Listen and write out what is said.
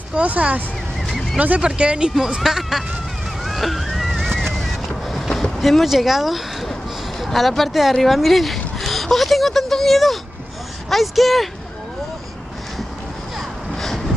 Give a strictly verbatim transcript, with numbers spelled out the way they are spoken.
Cosas. No sé por qué venimos. Hemos llegado a la parte de arriba, miren. ¡Oh, tengo tanto miedo! I scared.